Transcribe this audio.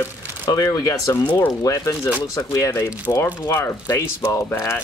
Over here we got some more weapons. It looks like we have a barbed wire baseball bat.